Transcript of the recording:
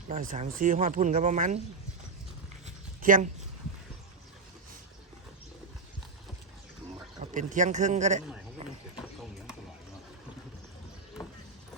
134ฮอดพุ่นก็ประมาณ เที่ยง เอาเป็นเที่ยงครึ่งก็ได้ ใหม่เขาก็ยังเก็บตรงนี้ตลอดเนาะ